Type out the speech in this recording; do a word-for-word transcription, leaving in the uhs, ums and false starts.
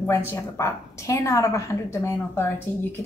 Once you have about ten out of a hundred domain authority, you could